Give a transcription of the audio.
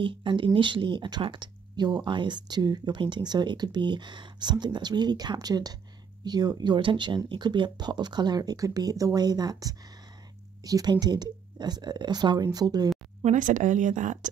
And initially attract your eyes to your painting. So it could be something that's really captured your attention. It could be a pop of color. It could be the way that you've painted a flower in full bloom. When I said earlier that